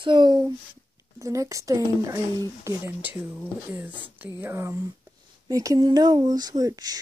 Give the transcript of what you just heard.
So, the next thing I get into is the, making the nose, which